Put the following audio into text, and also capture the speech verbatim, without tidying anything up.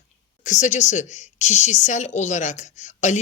Kısacası kişisel olarak Ali.